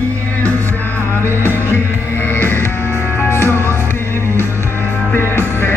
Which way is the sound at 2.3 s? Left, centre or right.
Left.